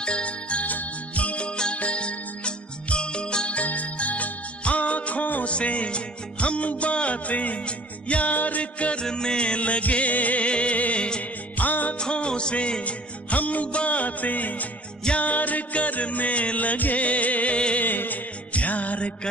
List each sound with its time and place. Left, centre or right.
0.0 s music: left
11.6 s music: left
12.0 s music: centre
17.8 s music: left